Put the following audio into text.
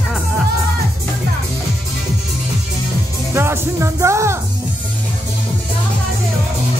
자, 신난다!